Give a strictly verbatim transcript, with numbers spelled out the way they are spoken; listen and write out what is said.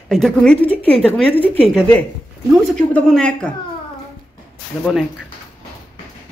Aí tá com medo de quem? Tá com medo de quem? Quer ver? Não, isso aqui é o da boneca. Da boneca.